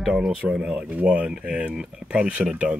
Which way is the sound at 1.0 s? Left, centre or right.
Right.